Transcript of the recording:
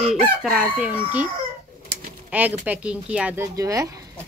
इस तरह से उनकी एग पैकिंग की आदत जो है।